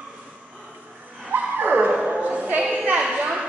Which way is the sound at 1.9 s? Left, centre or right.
Right.